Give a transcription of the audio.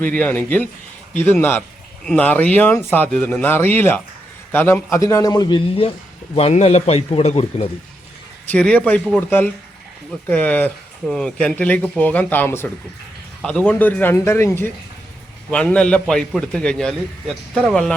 വരികയാണെങ്കിൽ ഇത് നിറയാൻ സാധ്യതയുണ്ട്. നിറയില്ല. കാരണം അതിനാണ് നമ്മൾ വലിയ വണ്ണല്ല പൈപ്പ് ഇവിടെ കൊടുക്കുന്നത്. ചെറിയ പൈപ്പ് കൊടുത്താൽ കിണറ്റിലേക്ക് പോകാൻ താമസം എടുക്കും. അതുകൊണ്ട് ഒരു 2.5 ഇഞ്ച് വണ്ണല്ല പൈപ്പ് എടുത്തു കഴിഞ്ഞാൽ എത്ര വെള്ളം.